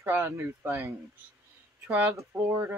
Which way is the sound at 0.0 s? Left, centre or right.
Right.